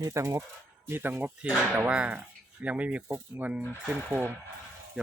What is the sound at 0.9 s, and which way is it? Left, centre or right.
Speech, right.